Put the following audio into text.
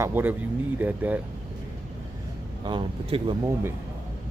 Whatever you need at that particular moment.